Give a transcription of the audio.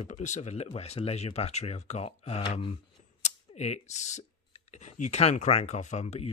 Sort of a, well, it's a leisure battery I've got. You can crank off them, but you